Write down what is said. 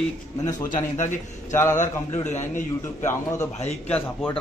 मैंने सोचा नहीं था कि 4000 कंप्लीट हो जाएंगे, यूट्यूब पे आऊँगा तो भाई क्या सपोर्ट।